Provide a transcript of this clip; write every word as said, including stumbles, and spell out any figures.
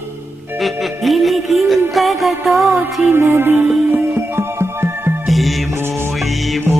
ఎలిగింతగా తోచినది. ఏమో ఏమో.